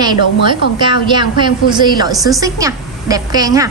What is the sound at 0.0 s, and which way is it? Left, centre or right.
A woman's voice, centre.